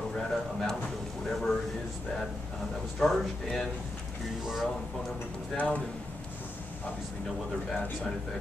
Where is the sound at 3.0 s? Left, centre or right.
Centre.